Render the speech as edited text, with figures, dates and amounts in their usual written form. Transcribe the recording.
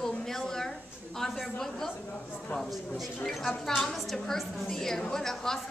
Miller, author of what book? A Promise to Persevere. A Promise to Persevere. What an awesome